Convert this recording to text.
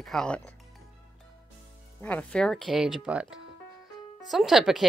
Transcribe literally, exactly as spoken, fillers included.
Call it. Not a fair cage, but some type of cage.